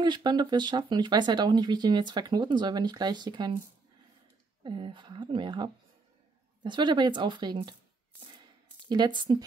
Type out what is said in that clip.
Gespannt, ob wir es schaffen. Ich weiß halt auch nicht, wie ich den jetzt verknoten soll, wenn ich gleich hier keinen Faden mehr habe. Das wird aber jetzt aufregend. Die letzten